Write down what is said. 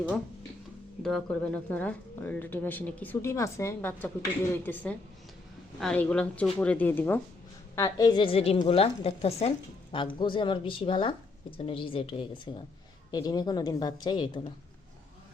দোয়া করবেন আপনারা। অলরেডি মেশিনে কিছু ডিম আছে, বাচ্চা ফুটে বেরোইতেছে। আর এগুলো হচ্ছে উপরে দিয়ে দিব। আর এই যে যে ডিমগুলা দেখতেছেন, ভাগ্য যে আমার বেশি ভালা, এই জন্য রিজেক্ট হয়ে গেছে। এই ডিমে কোনো দিন বাচ্চাই হইতো না।